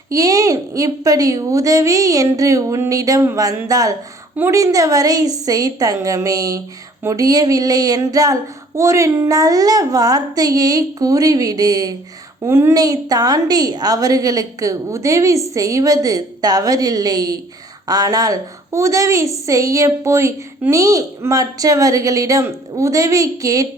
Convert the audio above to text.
ஏன் இப்படி உதவி என்று உன்னிடம் வந்தால் முடிந்தவரை செய் தங்கமே. முடியவில்லை என்றால் ஒரு நல்ல வார்த்தையை கூறிவிடு. உன்னை தாண்டி அவர்களுக்கு உதவி செய்வது தவறில்லை. ஆனால் உதவி செய்ய போய் நீ மற்றவர்களிடம் உதவி.